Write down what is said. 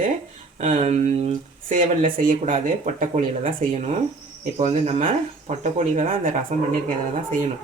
சேவலில் செய்யக்கூடாது, பொட்டைக்கோழியில் தான் செய்யணும். இப்போ வந்து நம்ம பொட்டைக்கோழியில் தான் அந்த ரசம் பண்ணியிருக்கேன், இதில் தான் செய்யணும்.